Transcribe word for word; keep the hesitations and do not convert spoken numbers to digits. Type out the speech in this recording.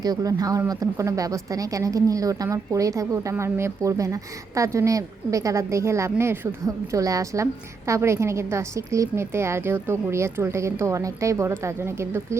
ওগুলো নেওয়ার মতন কোনো ব্যবস্থা নেই, কেন কি নিলে ওটা আমার পড়েই থাকবে, ওটা আমার মেয়ে পরবে না, তার জন্যে বেকার আর দেখে লাভ নেই, শুধু চলে আসলাম। তারপরে এখানে কিন্তু আসছি ক্লিপ নিতে, আর যেহেতু গুড়িয়ার চুলটা কিন্তু অনেকটাই বড়, তার জন্য কিন্তু ক্লিপ।